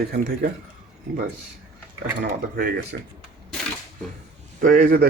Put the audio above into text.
এখান থেকে ব্যাস, এখন আমাদের হয়ে গেছে। তো এই যে।